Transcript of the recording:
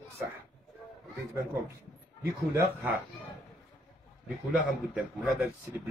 صح، بديت تبان complet. Les couleurs، ها les couleurs هم قدامكم. هذا.